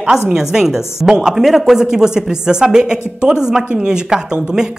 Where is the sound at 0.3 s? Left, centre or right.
Centre.